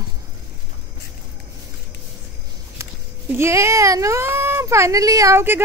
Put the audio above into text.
ये अनु फाइनली आओ के।